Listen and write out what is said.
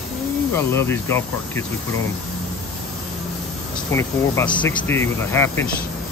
Ooh, I love these golf cart kits we put on them. It's 24 by 60 with a half inch.